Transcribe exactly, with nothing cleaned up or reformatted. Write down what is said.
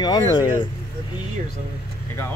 On there. A D E or something. It got.